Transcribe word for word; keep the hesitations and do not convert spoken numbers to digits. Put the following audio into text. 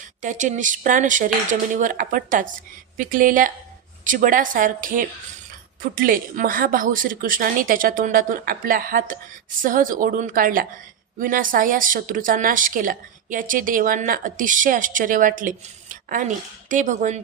त्याचे निष्प्राण शरीर जमिनीवर आपटताच पिकलेल्या चिबडासारखे फुटले. महाबाहू श्रीकृष्णांनी त्याच्या तोंडातून आपला हात सहज ओढून काढला. विनासायास शत्रूचा नाश केला. याचे देवांना अतिशय आश्चर्य वाटले आणि ते भगवंत.